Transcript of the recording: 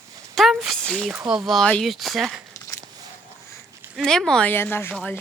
Там всі ховаються. Немає, на жаль.